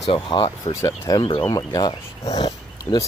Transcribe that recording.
So hot for September. Oh my gosh. This